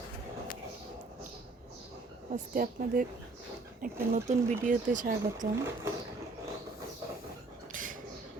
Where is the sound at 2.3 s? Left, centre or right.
Right.